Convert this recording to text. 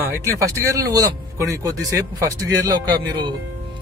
ఇట్లా ఫస్ట్ గేర్లో పోదాం కొద్దిసేపు. ఫస్ట్ గేర్లో ఒక మీరు